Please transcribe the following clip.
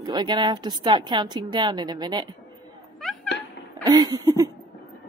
We're going to have to start counting down in a minute.